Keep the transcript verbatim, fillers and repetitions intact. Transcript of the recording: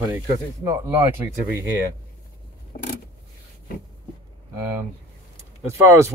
Because it's not likely to be here. Um, as far as